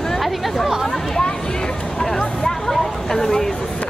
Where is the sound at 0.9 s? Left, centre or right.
Centre.